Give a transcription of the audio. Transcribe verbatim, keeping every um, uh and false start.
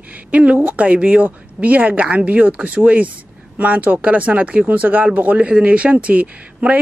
In lagu qaybiyo biyaha gacanbiyoodka Suweys. Maanta oo kale sanadkii kun sagaal boqol lixdan iyo shantii.